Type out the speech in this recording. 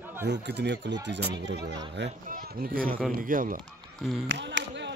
वो कितनी अक्ल होती जानवर को यार है उनके साथ नहीं क्या बोला।